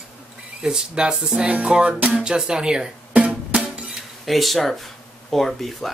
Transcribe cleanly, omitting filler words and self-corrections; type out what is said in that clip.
That's the same chord just down here. A sharp or B flat.